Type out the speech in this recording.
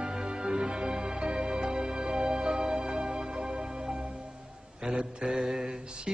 Elle était si